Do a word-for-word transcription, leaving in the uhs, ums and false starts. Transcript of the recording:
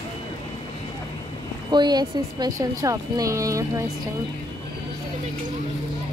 कोई ऐसी special shop नहीं है यहाँ इस टाइम।